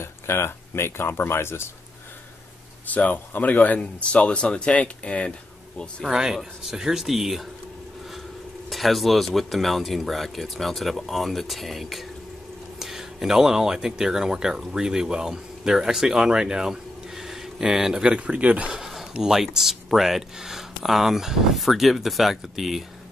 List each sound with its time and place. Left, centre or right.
0.0 s speech: left
2.9 s speech: left
6.0 s speech: centre
8.6 s speech: centre
18.7 s a sound: centre
19.1 s speech: centre